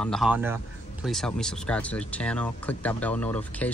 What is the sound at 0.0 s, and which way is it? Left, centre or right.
Speech, centre.